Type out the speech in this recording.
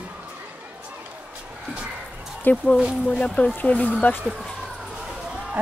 Tem que molhar a plantinha ali debaixo depois.